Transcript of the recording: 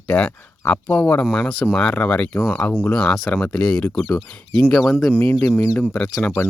அப்பாவோட மனசு மாறுற வரைக்கும் அவங்களும் ஆசிரமத்திலே இருக்கட்டும். இங்கே வந்து மீண்டும் மீண்டும் பிரச்சனை.